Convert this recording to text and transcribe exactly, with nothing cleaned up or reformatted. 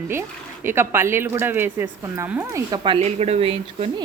ఇక పల్లీలు కూడా వేసేసుకున్నాము. ఇక పల్లీలు కూడా వేయించుకొని.